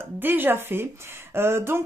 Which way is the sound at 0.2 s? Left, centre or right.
Right.